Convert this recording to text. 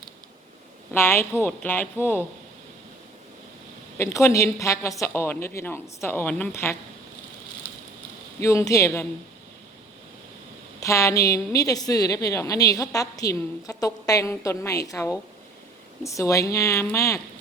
หลายโพดหลายโพ เป็นคนเห็นผักแล้วสะออนเด้อพี่น้อง สะออนนำผัก อยู่กรุงเทพฯ นั่น ถ้านี่มีแต่ซื้อเด้อพี่น้อง อันนี้เขาตัดถิ่ม เขาตกแต่งต้นไม้เขา สวยงามมาก